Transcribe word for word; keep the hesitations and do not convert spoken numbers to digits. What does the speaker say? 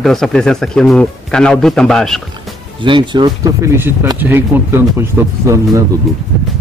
Pela sua presença aqui no canal do Tambasco. Gente, eu estou feliz de estar te reencontrando depois de tantos anos, né, Dudu?